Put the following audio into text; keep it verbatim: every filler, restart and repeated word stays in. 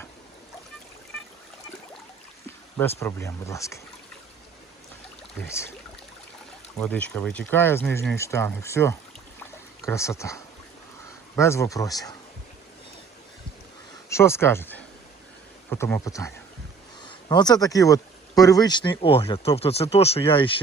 Без проблем, будь ласка. Дивіться. Водичка витікає з нижньої штанги. Все. Красота. Без вопросів. Що скажете по тому питанню? Ну, оце такий от первичний огляд. Тобто це то, що я ще.